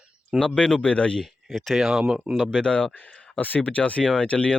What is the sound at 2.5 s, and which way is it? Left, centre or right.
Speech, left.